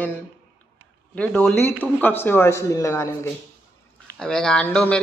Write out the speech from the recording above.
अरे डोली, तुम कब से वैसलीन लगाने गई? अबे गांडो, मेरी।